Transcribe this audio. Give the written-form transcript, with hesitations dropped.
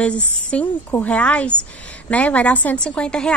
Vezes R$ 5, né? Vai dar R$ 150.